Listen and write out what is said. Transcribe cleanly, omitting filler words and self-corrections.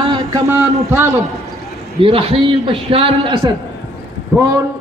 كما نطالب برحيل بشار الأسد بول.